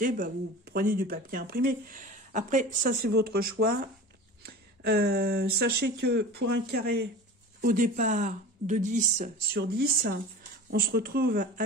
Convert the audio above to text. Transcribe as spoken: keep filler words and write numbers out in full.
Bah, vous prenez du papier imprimé. Après, ça, c'est votre choix. Euh, sachez que pour un carré au départ de dix sur dix, on se retrouve